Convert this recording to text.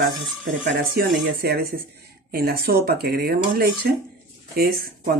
preparaciones, ya sea a veces en la sopa que agreguemos leche, es cuando